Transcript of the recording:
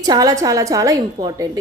చాలా చాలా చాలా ఇంపార్టెంట్.